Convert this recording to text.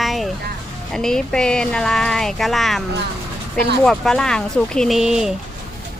อันนี้เป็นอะไรกะหล่ำเป็นบวบฝรั่งซูกินี